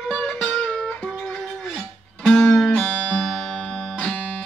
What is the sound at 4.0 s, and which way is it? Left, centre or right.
Music, left.